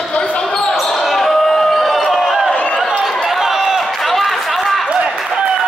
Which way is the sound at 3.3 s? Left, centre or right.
Centre.